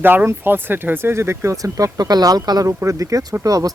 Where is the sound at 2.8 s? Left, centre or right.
Right.